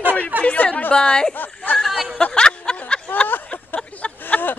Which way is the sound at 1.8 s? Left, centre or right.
Centre.